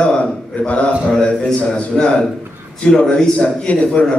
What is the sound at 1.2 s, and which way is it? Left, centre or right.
Speech, left.